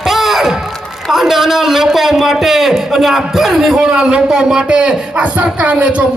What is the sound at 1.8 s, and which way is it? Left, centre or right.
A man's voice, centre.